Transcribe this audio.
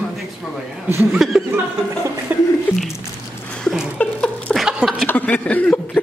I think it smells like ass.